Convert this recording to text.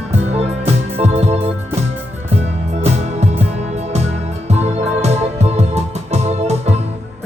(no speech)